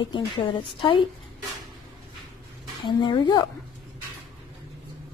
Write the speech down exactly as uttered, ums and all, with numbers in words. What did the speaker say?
Making sure that it's tight, and there we go.